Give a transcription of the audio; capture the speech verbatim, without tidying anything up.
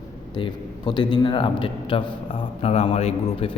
তো এই প্রতিদিনের আপডেটটা আপনারা আমার এই গ্রুপে।